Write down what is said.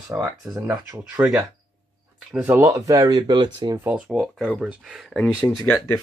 Also act as a natural trigger. There's a lot of variability in false water cobras, and you seem to get different.